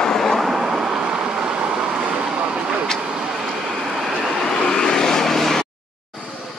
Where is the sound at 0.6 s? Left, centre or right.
Centre.